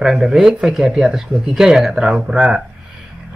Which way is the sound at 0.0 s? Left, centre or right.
Centre.